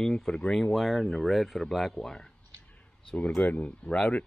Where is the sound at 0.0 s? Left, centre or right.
Centre.